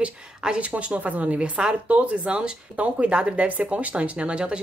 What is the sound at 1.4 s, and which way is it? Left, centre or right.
Speech, right.